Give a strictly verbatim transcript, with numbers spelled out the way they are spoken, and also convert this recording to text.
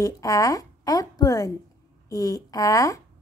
A, apple. A, A.